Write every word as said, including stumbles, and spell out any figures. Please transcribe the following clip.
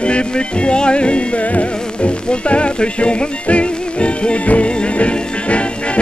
Leave me crying there, was that a human thing to do?